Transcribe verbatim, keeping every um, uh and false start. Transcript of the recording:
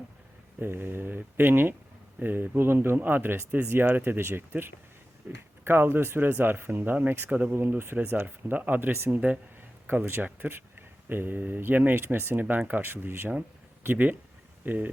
e, beni e, bulunduğum adreste ziyaret edecektir. Kaldığı süre zarfında, Meksika'da bulunduğu süre zarfında adresimde kalacaktır. E, yeme içmesini ben karşılayacağım gibi. E,